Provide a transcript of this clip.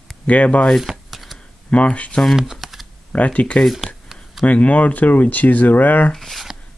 Gabite, Marshtomp, Raticate, Magmortar, which is a rare.